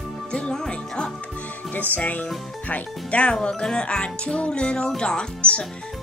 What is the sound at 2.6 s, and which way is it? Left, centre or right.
Speech, left.